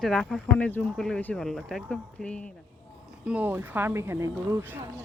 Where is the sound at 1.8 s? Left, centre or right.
Centre.